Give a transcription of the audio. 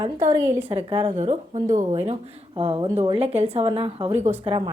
ಅಂಥವ್ರಿಗೆ ಇಲ್ಲಿ ಸರ್ಕಾರದವರು ಒಂದು ಏನು ಒಂದು ಒಳ್ಳೆ ಕೆಲಸವನ್ನು ಅವರಿಗೋಸ್ಕರ.